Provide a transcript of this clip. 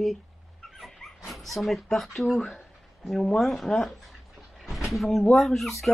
S'en mettre partout. Mais au moins, là, ils vont boire jusqu'à.